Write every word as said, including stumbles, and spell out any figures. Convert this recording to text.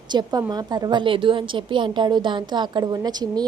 చెప్పమ్మా పర్వాలేదు అని చెప్పి అంటాడు. దాంతో అక్కడ ఉన్న చిన్ని.